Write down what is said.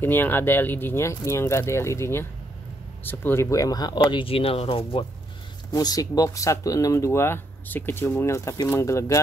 Ini yang ada LED-nya, ini yang enggak ada LED-nya. 10.000 mAh original robot. Music box 162, si kecil mungil tapi menggelegar.